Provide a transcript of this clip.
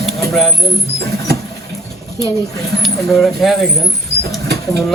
আমরা একদিন খেয়ে দেখি। আপনারা খেয়ে দেখবেন কেমন।